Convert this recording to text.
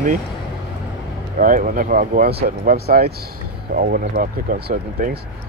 Me, right? Whenever I go on certain websites or whenever I click on certain things.